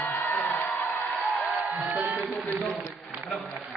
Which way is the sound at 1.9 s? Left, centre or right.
Right.